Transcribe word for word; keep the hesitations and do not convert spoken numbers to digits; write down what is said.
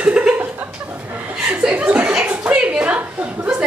So it was like extreme, you know. It was.